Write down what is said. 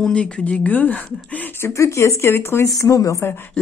On n'est que des gueux. Je sais plus qui est-ce qui avait trouvé ce mot, mais enfin,